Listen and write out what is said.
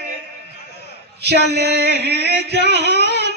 चले हैं जहां।